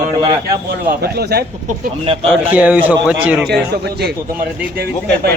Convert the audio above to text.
ક્યાં બોલવા ભાઈ? અમને 2825 રૂપિયા. તમારે દઈ દેવી છે ને ભાઈ.